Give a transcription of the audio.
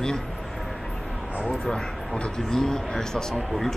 Linha. A outra ponta de linha é a estação Corinthians.